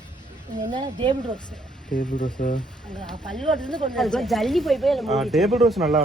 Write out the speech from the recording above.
இது என்ன table rose. Table rose. அங்கே பள்ளிக்கூடத்துலேருந்து கொண்டு வந்து ஜல்லி போய் போய் அதில். டேபிள் ரோஸ் நல்லா.